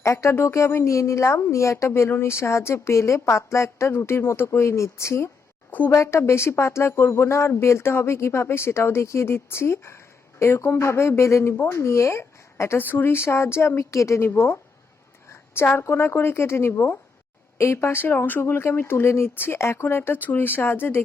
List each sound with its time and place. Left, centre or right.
0.0 s speech: left
14.3 s speech: left